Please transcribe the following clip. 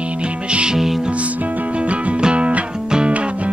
Machines.